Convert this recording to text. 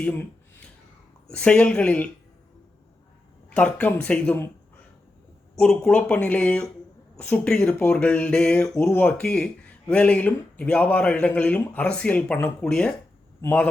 செயல்களில் தர்க்கம் செய்தும் ஒரு குழப்ப நிலையை சுற்றி இருப்பவர்களிடையே உருவாக்கி வேலையிலும் வியாபார இடங்களிலும் அரசியல் பண்ணக்கூடிய மாதம்.